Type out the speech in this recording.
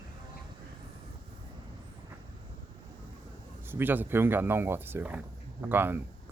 수비 자세 배운 게 안 나온 것 같았어요 방금. 약간.